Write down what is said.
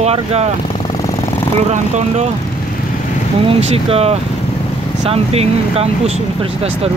Warga Kelurahan Tondo mengungsi ke samping kampus Universitas.